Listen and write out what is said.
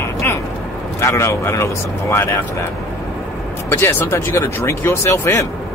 I don't know the line after that. But yeah, sometimes you got to drink yourself in.